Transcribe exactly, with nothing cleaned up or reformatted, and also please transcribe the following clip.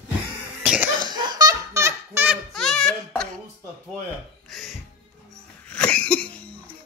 Kurac, jebem te usta tvoja.